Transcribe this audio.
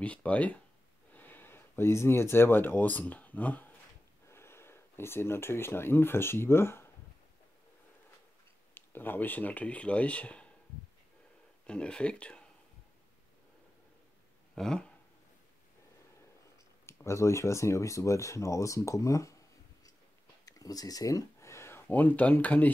Gewicht bei, weil die sind jetzt sehr weit außen. Ne? Wenn ich sie natürlich nach innen verschiebe, dann habe ich hier natürlich gleich einen Effekt. Ja. Also ich weiß nicht, ob ich so weit nach außen komme. Muss ich sehen. Und dann kann ich